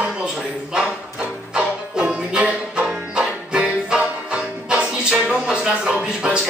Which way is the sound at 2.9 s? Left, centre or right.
Centre.